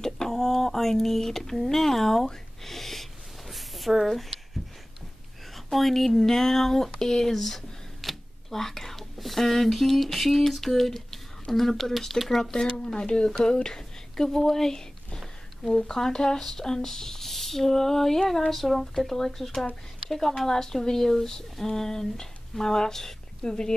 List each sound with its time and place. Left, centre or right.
0.0 s a sound: centre
5.5 s speech: centre
8.0 s a sound: centre
11.5 s speech: centre
12.4 s speech: centre
12.7 s speech: left
14.1 s speech: centre